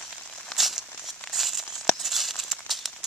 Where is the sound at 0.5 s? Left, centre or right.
Centre.